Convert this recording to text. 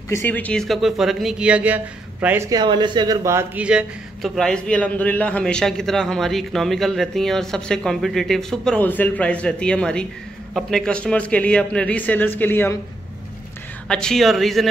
किसी भी चीज़ का कोई फ़र्क नहीं किया गया। प्राइस के हवाले से अगर बात की जाए तो प्राइस भी अल्हम्दुलिल्लाह हमेशा की तरह हमारी इकनॉमिकल रहती हैं और सबसे competitive super wholesale price रहती है हमारी। अपने कस्टमर्स के लिए, अपने रीसेलर्स के लिए हम अच्छी और रीज़नेबल।